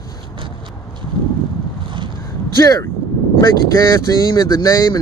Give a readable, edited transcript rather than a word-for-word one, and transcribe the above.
Jerry, make it cash team in the name and